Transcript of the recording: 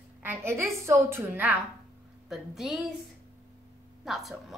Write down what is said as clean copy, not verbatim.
And it is so too now, but these, not so much.